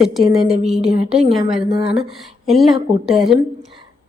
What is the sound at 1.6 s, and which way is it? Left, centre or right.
Speech, centre.